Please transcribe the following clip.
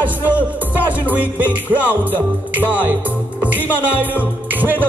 National Fashion Week being crowned by Seema Naidu, Shweta.